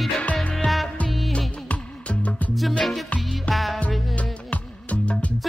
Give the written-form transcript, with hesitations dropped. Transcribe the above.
A man like me to make you feel irate.